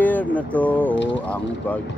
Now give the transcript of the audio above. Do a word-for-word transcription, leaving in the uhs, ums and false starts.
Na to ang pag.